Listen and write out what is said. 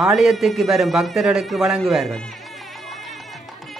ஆலயத்துக்கு வரும் பக்தர்களுக்கு வழங்குவார்கள்.